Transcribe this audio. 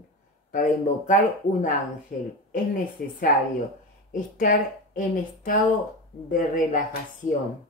Para invocar un ángel es necesario estar en estado de relajación.